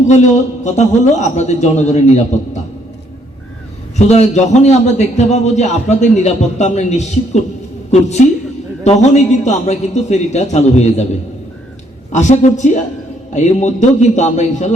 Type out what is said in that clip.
কথা হলো আপনাদের জনগণের নিরাপত্তা। সুতরাং যখনই আমরা দেখতে পাবো যে আপনাদের নিরাপত্তা আমরা নিশ্চিত করছি, তখনই কিন্তু আমরা কিন্তু ফেরিটা চালু হয়ে যাবে আশা করছি। এর মধ্যেও কিন্তু আমরা ইনশাল্লাহ।